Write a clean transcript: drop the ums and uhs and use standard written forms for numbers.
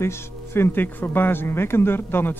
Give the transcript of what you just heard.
Is, vind ik verbazingwekkender dan het.